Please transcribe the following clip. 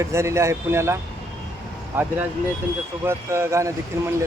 झालेली आहे पुण्याला. आदिराजने त्यांच्यासोबत गाणं देखील म्हणले.